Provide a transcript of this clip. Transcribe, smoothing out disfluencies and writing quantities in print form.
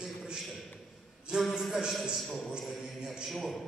Я их прочитаю. Дело не в качестве слов, может, они ни от чего.